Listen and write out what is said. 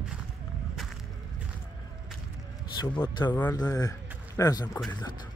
Subota valjda je, ne znam koji je datum.